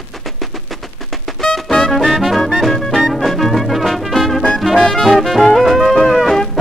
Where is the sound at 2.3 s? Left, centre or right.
Centre.